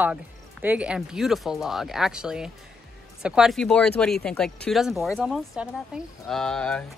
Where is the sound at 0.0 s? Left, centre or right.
Centre.